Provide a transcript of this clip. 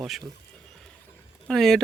ফসল। মানে এটা।